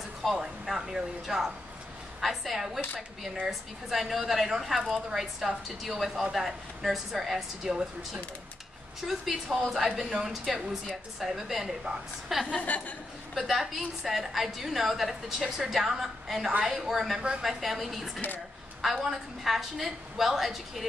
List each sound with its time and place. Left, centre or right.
0.4 s a woman's voice: centre
12.5 s a woman's voice: left
13.3 s a woman's voice: centre